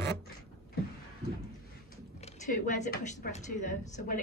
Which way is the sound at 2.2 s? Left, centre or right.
Left.